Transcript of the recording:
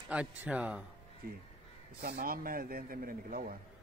अच्छा। जी, उसका नाम मैं ज़हन से मेरे निकला हुआ है।